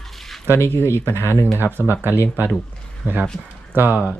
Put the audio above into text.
ก็นี่คืออีกปัญหาหนึ่งนะครับสำหรับการเลี้ยงปลาดุกนะครับ ก็